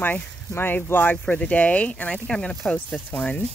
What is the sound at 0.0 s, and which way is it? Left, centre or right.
Speech, left.